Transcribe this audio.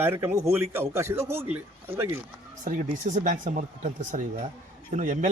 ಕಾರ್ಯಕ್ರಮಕ್ಕೆ ಹೋಗ್ಲಿಕ್ಕೆ ಅವಕಾಶ ಇದೆ, ಹೋಗಲಿ, ಅದ್ರಾಗೇನು. ಸರ್, ಈಗ DCC bank ಸಂಬಂಧಪಟ್ಟಂತೆ ಸರ್, ಈಗ ಏನು ML.